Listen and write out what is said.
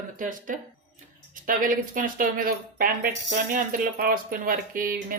Taste. Stove వెలిగించుకొని stove మీద ఒక ప్యాన్ పెట్టుకొని అందులో పావు స్పూన్ వరకు.